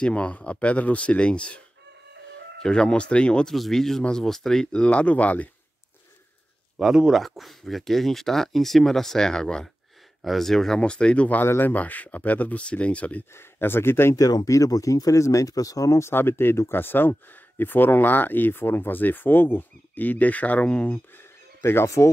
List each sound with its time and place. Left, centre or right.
0.0 s speech: left
2.6 s speech: centre
3.4 s speech: centre
4.7 s speech: left
6.8 s speech: centre
10.2 s speech: centre
10.8 s speech: left
11.4 s speech: left
11.7 s speech: left
13.3 s speech: left
14.5 s speech: left
16.1 s speech: left
21.2 s a sound: left
21.8 s speech: left